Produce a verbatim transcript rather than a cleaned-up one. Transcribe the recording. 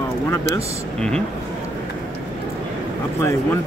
Uh, one Abyss. Mm-hmm. I play one.